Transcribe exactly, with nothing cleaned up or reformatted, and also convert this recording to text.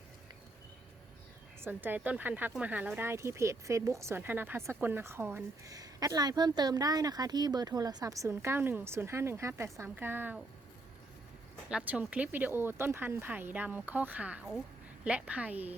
สนใจต้นพันธุ์ทักมาหาเราได้ที่เพจ Facebook สวนธนพัฒน์สกลนคร add ไลน์เพิ่มเติมได้นะคะที่เบอร์โทรศัพท์ ศูนย์ เก้า หนึ่ง ศูนย์ ห้า หนึ่ง ห้า แปด สาม เก้า รับชมคลิปวิดีโอต้นพันธุ์ไผ่ดำข้อขาว และไผ่